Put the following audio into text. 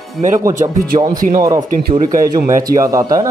मेरे को जब भी जॉन सीना और ऑस्टिन थ्योरी का ये जो मैच याद आता है ना,